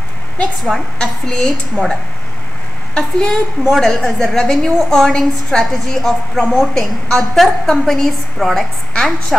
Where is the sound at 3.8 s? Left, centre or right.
Centre.